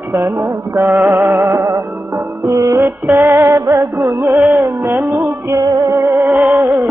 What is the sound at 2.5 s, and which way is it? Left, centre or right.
Music, right.